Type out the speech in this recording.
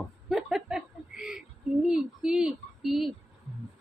কি কি কি?